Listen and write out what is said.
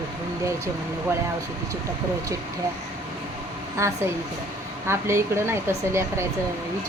ठेवून द्यायचे म्हणलं गोळ्या औषधीचे टपरं चिठ्ठ्या. असं आहे इकडं. आपल्या इकडं नाही तसं लेकरायचं.